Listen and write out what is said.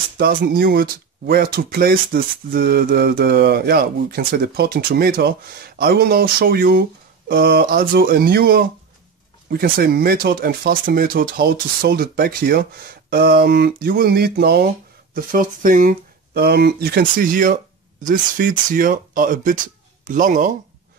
Doesn't knew it where to place this, the yeah, we can say the potentiometer. I will now show you also a newer, we can say, method and faster method how to solder it back here. You will need now the first thing, you can see here, these feet here are a bit longer.